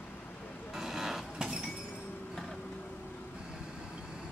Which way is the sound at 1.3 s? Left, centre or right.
Centre.